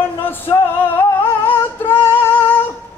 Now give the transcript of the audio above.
Nosotros.